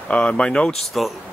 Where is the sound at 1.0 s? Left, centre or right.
Centre.